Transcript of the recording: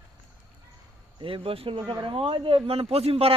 এই বয়স্ক লোকটা বাড়ি ওই যে মানে পশ্চিম পাড়া।